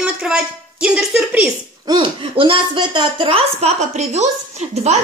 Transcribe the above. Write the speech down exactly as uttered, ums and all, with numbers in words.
Открывать киндер-сюрприз. У нас в этот раз папа привез два.